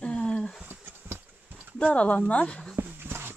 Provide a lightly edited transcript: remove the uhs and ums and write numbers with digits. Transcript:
Dar alanlar.